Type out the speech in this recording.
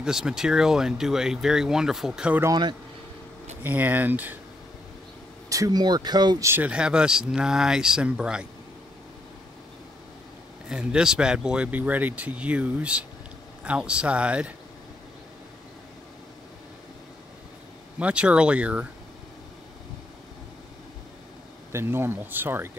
This material and do a very wonderful coat on it, and two more coats should have us nice and bright. And this bad boy will be ready to use outside much earlier than normal. Sorry.